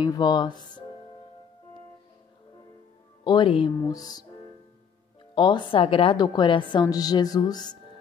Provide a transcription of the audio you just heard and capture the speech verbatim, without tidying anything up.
Em vós. Oremos. Ó Sagrado Coração de Jesus,